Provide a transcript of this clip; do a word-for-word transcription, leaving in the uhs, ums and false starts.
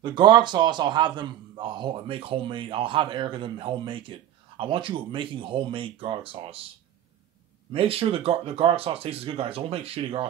The garlic sauce, I'll have them uh, make homemade. I'll have Eric and them home make it. I want you making homemade garlic sauce. Make sure the gar- the garlic sauce tastes good, guys. Don't make shitty garlic.